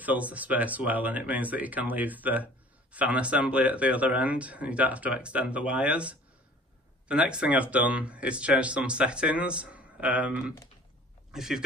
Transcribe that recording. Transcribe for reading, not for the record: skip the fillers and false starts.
Fills the space well, and it means that you can leave the fan assembly at the other end and you don't have to extend the wires. The next thing I've done is change some settings. If you've